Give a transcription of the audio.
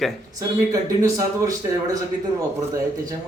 काय? सर, मी कंटिन्यू 7 वर्ष तेवढ्यासाठी तर वापरत आहे, त्याच्यामुळे.